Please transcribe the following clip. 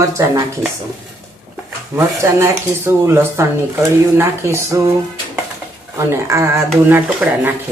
મરચાં નાખીશું, લસણની કળીયું નાખીશું અને આ આદુના ટુકડા નાખીશું.